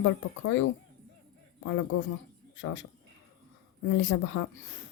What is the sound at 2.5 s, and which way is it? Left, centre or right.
Speech, left.